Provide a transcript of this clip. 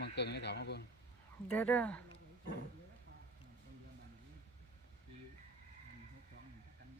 เมืองเกิงนี่ถามว่าคุณ เด้อเด้อ